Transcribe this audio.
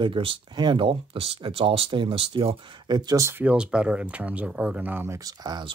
Bigger handle. It's all stainless steel. It just feels better in terms of ergonomics as